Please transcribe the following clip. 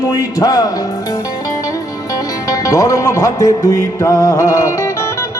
মুইঠা গরম ভাতে দুইটা।